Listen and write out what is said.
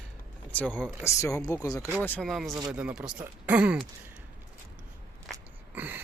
З цього боку закрилась вона, не заведена просто.